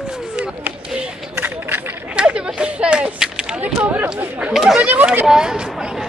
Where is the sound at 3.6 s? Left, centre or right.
Right.